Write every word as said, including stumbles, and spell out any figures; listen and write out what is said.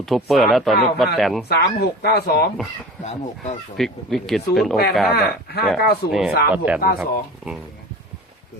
ทูบเบอร์แล้วตอนนี้ป้าแตน สามหกเก้าสอง สามหกเก้าสอง พลิกวิกฤตเป็นโอกาสอะ ห้าเก้าศูนย์สามหกเก้าสอง อืม